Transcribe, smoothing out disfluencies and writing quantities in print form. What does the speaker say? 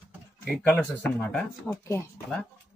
8 colours వస్తుంది అనమాట. Okay. అలా.